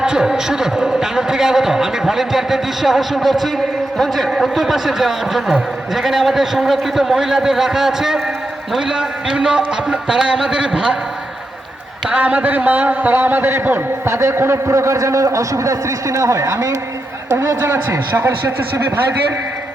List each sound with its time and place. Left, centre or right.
0.0 s a man's voice: centre
12.0 s a man's voice: right
14.1 s a man's voice: right
18.2 s speech: right